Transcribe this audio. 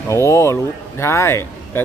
โอ้รู้ใช่แต่